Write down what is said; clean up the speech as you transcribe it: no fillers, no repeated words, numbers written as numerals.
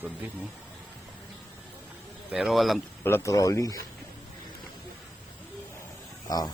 Ito din, eh. Pero walang trolley. Ah.